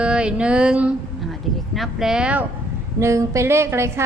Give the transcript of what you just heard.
ย1เด็กๆนับแล้ว1เป็นเลขอะไรคะ?